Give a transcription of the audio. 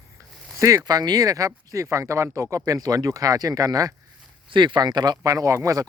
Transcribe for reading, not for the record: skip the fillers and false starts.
ซีกฝั่งนี้นะครับซีกฝั่งตะวันตกก็เป็นสวนยูคาเช่นกันนะ ซีกฝั่งตะวันออกเมื่อสัก